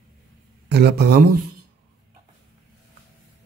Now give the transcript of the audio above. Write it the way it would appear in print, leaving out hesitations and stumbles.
Ahí la apagamos.